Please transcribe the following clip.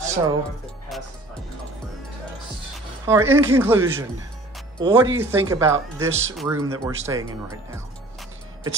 So, all right, in conclusion, what do you think about this room that we're staying in right now? It's